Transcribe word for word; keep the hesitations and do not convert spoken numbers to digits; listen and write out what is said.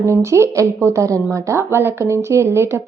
నుంచి వెళ్ళిపోతారనమాట. వాళ్ళు అక్కడి నుంచి వెళ్ళేటప్పుడు.